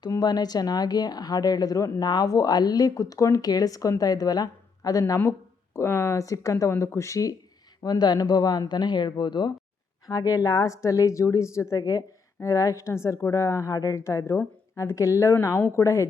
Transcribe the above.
ತುಂಬಾ ಚೆನ್ನಾಗಿ ಹಾಡು ಹೇಳಿದ್ರು. ನಾವು ಅಲ್ಲಿ ಕುತ್ಕೊಂಡು ಕೇಳಿಸ್ಕೊತಾ ಇದ್ವಲ್ಲ, ಅದು ನಮಗೆ ಸಿಕ್ಕಂಥ ಒಂದು ಖುಷಿ, ಒಂದು ಅನುಭವ ಅಂತಲೇ ಹೇಳ್ಬೋದು. ಹಾಗೆ ಲಾಸ್ಟಲ್ಲಿ ಜೂಡೀಸ್ ಜೊತೆಗೆ ರಾಧಾಕೃಷ್ಣ ಸರ್ ಕೂಡ ಹಾಡು ಹೇಳ್ತಾಯಿದ್ರು. ಅದಕ್ಕೆಲ್ಲರೂ ನಾವು ಕೂಡ.